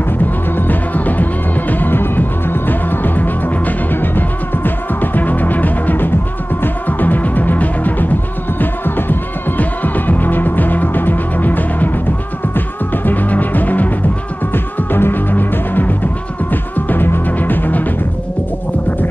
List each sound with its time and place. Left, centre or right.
0.6 s music: left
8.5 s music: left